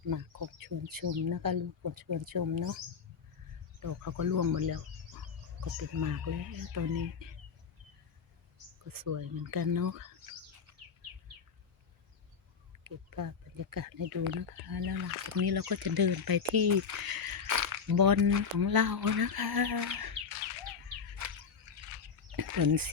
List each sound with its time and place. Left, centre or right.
0.1 s speech: right
3.8 s speech: right
8.9 s speech: right
12.8 s speech: right
21.2 s a sound: right
22.4 s a sound: right